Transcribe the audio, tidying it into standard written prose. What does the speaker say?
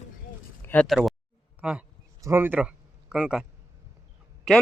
ખેતર. હા, જો મિત્રો, કંકાલ. કેમ?